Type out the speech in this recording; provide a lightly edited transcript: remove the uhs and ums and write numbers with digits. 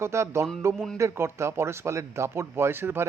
একদা দণ্ডমুণ্ডের কর্তা পরেশ পালের দাপট বয়সের ভারে।